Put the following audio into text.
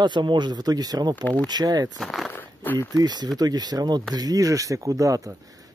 Может, в итоге все равно получается. И ты в итоге все равно движешься куда-то.